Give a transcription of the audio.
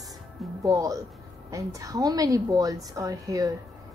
Ball. And how many balls are here?